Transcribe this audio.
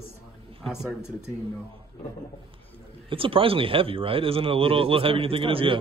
I serve it to the team though. It's surprisingly heavy, right? Isn't it a little heavier than you think it is? Yeah.